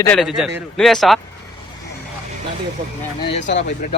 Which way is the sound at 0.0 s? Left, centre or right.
Centre.